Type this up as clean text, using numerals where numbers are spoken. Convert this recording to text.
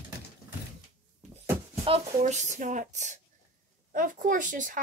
Of course not. Of course, just.